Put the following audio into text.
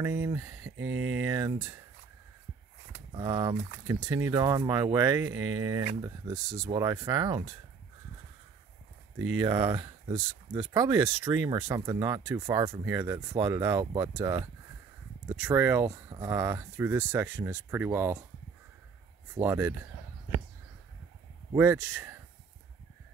Morning and continued on my way, and this is what I found. There's probably a stream or something not too far from here that flooded out, but the trail through this section is pretty well flooded, which